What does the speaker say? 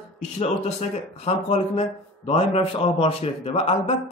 Ishchilar o'rtasidagi hamkorlikni doim ravishda olib borish kerak va albatta.